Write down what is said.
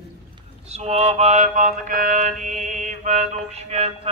Słowa Ewangelii według świętego.